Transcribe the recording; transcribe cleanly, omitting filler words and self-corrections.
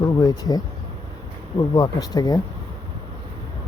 শুরু হয়েছে পূর্ব আকাশ থেকে।